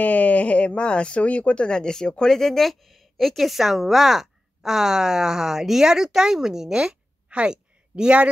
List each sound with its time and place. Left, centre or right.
0.0 s speech: left; by 7.0 s centre
7.2 s a sound: right
7.9 s speech: right